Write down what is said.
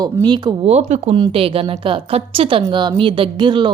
మీకు ఓపిక ఉంటే గనక ఖచ్చితంగా మీ దగ్గరలో.